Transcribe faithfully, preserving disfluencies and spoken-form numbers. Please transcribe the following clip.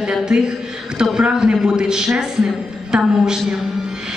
Для тих, хто прагне бути чесним та мужнім.